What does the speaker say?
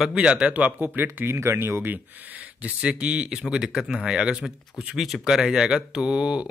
भी जाता है तो आपको प्लेट क्लीन करनी होगी, जिससे कि इसमें कोई दिक्कत ना आए। अगर इसमें कुछ भी चिपका रह जाएगा तो